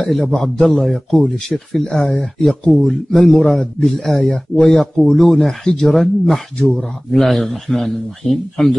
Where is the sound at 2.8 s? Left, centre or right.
Centre.